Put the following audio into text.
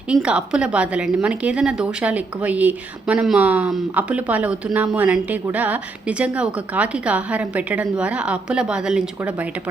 ఇంకా అప్పుల బాధలండి. మనకి ఏదైనా దోషాలు ఎక్కువయ్యి మనం అప్పుల పాలవుతున్నాము అని అంటే కూడా నిజంగా ఒక కాకికి ఆహారం పెట్టడం ద్వారా ఆ అప్పుల బాధల నుంచి కూడా.